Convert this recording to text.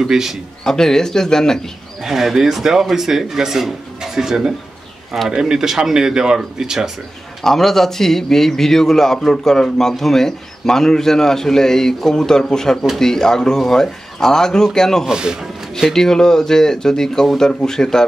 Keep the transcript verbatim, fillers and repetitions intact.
বেশি। আপনি rest test দেন নাকি? হ্যাঁ, রেস দেওয়া হয়েছে গেছে সিজনে, আর এমনিতে সামনে দেওয়ার ইচ্ছা আছে। আমরা চাচ্ছি এই ভিডিওগুলো আপলোড করার মাধ্যমে মানুষ যেন আসলে এই কবুতর পোষার প্রতি আগ্রহ হয়। আর আগ্রহ কেন হবে সেটি হলো যে যদি কবুতর পুষে তার।